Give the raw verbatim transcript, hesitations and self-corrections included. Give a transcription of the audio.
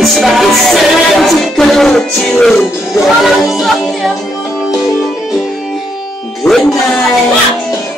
It's time to go to bed. Good night.